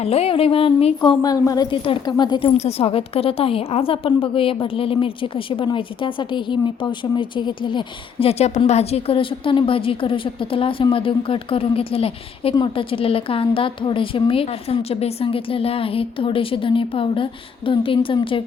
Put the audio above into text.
Hello everyone, मी कोमल मराठी तडकामध्ये तुमचं स्वागत करत आहे. आज आपण बघूया भरलेली मिरची कशी बनवायची. त्यासाठी ही मी पावशेर मिरची घेतलेली आहे, ज्याची आपण भाजी करू शकतो आणि भजी करू शकतो. त्याला असे मधून कट करून घेतलेलं आहे. एक मोठा चिरलेला कांदा, थोडेसे मीठ, 4 चमचे बेसन घेतलेले आहे, थोडेसे धने पावडर, 2-3 चमचे.